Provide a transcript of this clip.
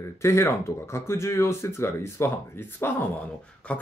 テヘランとか核重要施設があるイスパハン。イスパハンは核